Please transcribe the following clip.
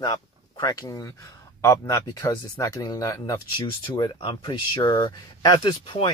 Not cranking up, not because it's not getting enough juice to it. I'm pretty sure at this point.